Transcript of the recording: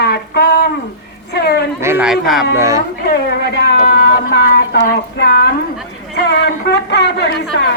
าศก้องเชิญ ได้หลายภาพเลย เทวดามาตอกย้ำเชิญพุทธบริษัท